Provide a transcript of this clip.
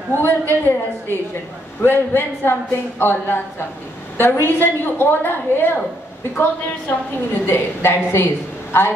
Who will kill his hesitation will win something or learn something. The reason you all are here, because there is something in you that says, I